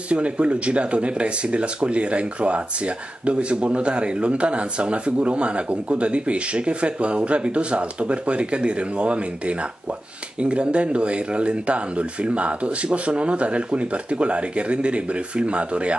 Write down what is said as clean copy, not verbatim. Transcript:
È quello girato nei pressi della scogliera in Croazia, dove si può notare in lontananza una figura umana con coda di pesce che effettua un rapido salto per poi ricadere nuovamente in acqua. Ingrandendo e rallentando il filmato si possono notare alcuni particolari che renderebbero il filmato reale.